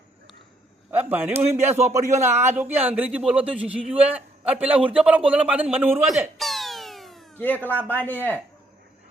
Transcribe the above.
હવે ભણ્યું હું બે સોપડીઓ ને આ જો કે અંગ્રેજી બોલવા તો શીશી ગયું હે. અરે પેલા હુરજે પર ગોદડા પાસે મને હુરવા દે. કેક લાવવાની હે.